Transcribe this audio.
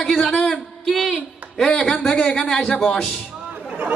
কি জানেন? কি? এখান থেকে এখানে আইসা বস।